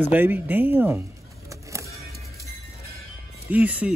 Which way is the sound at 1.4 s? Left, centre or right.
Centre.